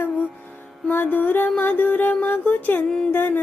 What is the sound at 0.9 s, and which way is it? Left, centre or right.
Music, left.